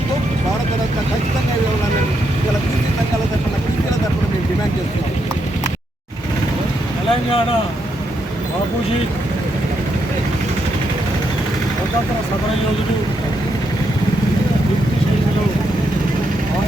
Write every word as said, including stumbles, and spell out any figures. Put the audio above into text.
భారతరత్న ఖచ్చితంగా ఇవ్వాలని ఇలా బీసీ సంఘాల తరఫున, బీసీల తరఫున మేము డిమాండ్ చేస్తున్నాం. తెలంగాణ బాపూజీ, స్వతంత్ర సమరయోధుడు, కీర్తిశేషులు.